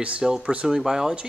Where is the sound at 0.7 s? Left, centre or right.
Centre.